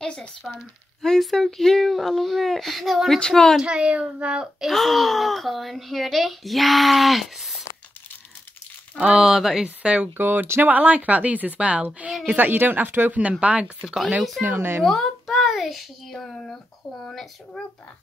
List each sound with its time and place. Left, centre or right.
0.0 s a sound: centre
1.0 s a woman's voice: centre
3.5 s a child's voice: centre
4.6 s speech: centre
9.0 s a child's voice: centre
10.1 s speech: right
13.2 s speech: right
14.4 s speech: right
14.8 s a child's voice: centre